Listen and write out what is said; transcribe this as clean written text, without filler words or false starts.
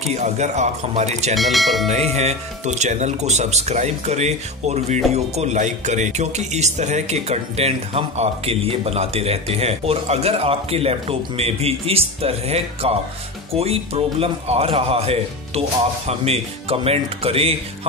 कि अगर आप हमारे चैनल पर नए हैं तो चैनल को सब्सक्राइब करें और वीडियो को लाइक करें, क्योंकि इस तरह के कंटेंट हम आपके लिए बनाते रहते हैं। और अगर आपके लैपटॉप में भी इस तरह का कोई प्रॉब्लम आ रहा है तो आप हमें कमेंट करें।